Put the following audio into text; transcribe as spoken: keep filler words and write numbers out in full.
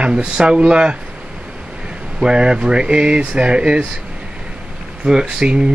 And the solar, wherever it is, there it is, virtually.